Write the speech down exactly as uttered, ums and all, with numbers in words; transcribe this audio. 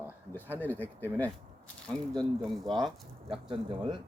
이제 사 년이 됐기 때문에 강전정과 약전정을.